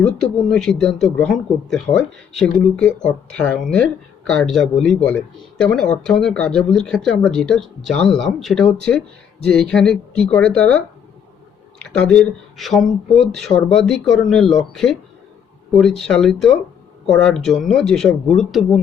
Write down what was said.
গুরুত্বপূর্ণ সিদ্ধান্ত গ্রহণ করতে হয় সেগুলোকে অর্থায়নের কার্যাবলী বলে। তার মানে অর্থায়নের কার্যাবলীর ক্ষেত্রে আমরা যেটা জানলাম সেটা হচ্ছে যে এখানে কি করে তারা তাদের সম্পদ সর্বাধিকরণের লক্ষ্যে পরিচালিত করার জন্য যেসব গুরুত্বপূর্ণ।